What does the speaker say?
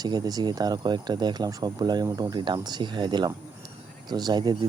শিখাইতে শিখাইতে আরো কয়েকটা দেখলাম, সবগুলাই মোটামুটি ডান্স শিখাই দিলাম। তো যাইতে।